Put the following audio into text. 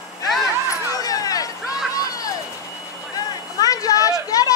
Come on, Josh, get